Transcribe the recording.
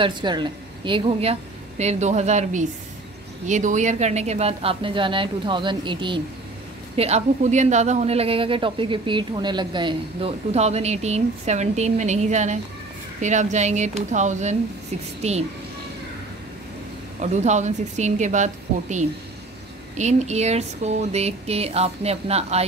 Search कर लें। एक हो गया। फिर 2020, ये 2 ईयर करने के बाद आपने जाना है 2018। फिर आपको खुद ही अंदाज़ा होने लगेगा कि टॉपिक रिपीट होने लग गए हैं। 2018, 17 में नहीं जाना है। फिर आप जाएंगे 2016 और 2016 के बाद 14। इन ईयर्स को देख के आपने अपना आई।